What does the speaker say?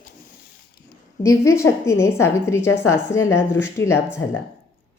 दिव्य शक्तीने सावित्रीच्या सासऱ्याला दृष्टीलाभ झाला.